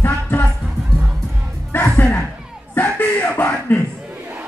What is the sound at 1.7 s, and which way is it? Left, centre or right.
Music, left.